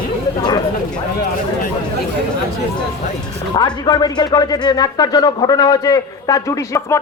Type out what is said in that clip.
RG Kar medical কলেজের যে ন্যাক্কারজনক ঘটনা হয়েছে তার জুডিশিয়াল।